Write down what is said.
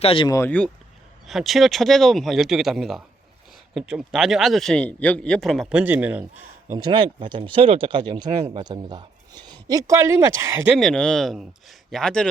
까지 뭐 한 7월 초돼도 한 12개 땁니다. 좀 나중에 아들순이 옆으로 막 번지면은 엄청나게 맞답니다. 서울 때까지 엄청나게 맞답니다. 이 관리만 잘 되면은 야들은.